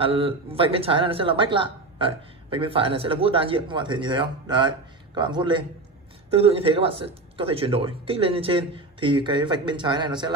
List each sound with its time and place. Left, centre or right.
0.0 s speech: centre